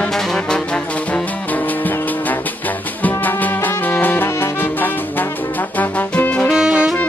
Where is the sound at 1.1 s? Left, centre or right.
Left.